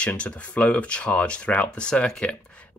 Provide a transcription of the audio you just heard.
To the flow of charge throughout the circuit.